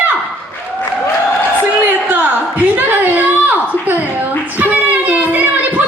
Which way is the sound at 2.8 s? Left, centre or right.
Right.